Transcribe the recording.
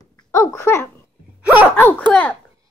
Oh crap. Oh crap.